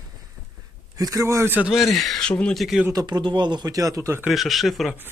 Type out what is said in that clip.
Відкриваються двері, щоб воно тільки тут продувало, хоча тут криша шифера.